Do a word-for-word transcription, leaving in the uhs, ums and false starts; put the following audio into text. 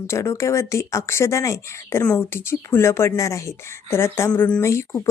तुमच्या डोक्यावरती अक्षदा नाही तर मौतीची फुलं पडणार आहेत. तर आता मृण्मयी खूप.